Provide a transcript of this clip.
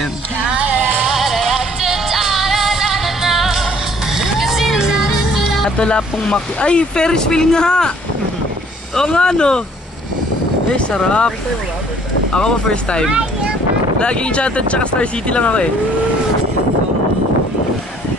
At wala pong ay, Ferris wheel nga! Oo nga no. Ay, sarap. Ako pa first time. Laging Enchanted tsaka Star City lang ako eh.